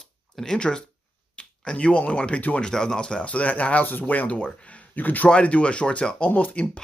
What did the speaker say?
in interest, and you only want to pay $200,000 for the house. So that house is way underwater. You could try to do a short sale. Almost impossible.